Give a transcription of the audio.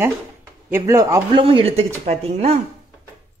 எவ்வளோ அவ்வளவும் இழுத்துக்குச்சு பார்த்தீங்களா?